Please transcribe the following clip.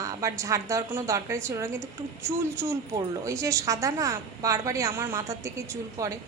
আবার ঝাড় দেওয়ার কোনো দরকারই ছিল না, কিন্তু একটু চুল চুল পড়লো। ওই যে সাদা না, বারবারই আমার মাথার থেকে চুল পড়ে।